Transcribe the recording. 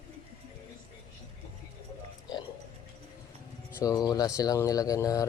Yan. So wala silang nilagay na.